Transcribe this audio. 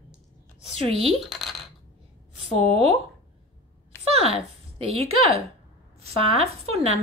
3, 4, 5. There you go. 5 for number.